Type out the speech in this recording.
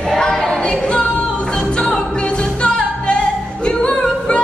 I only closed the door 'cause I thought that you were.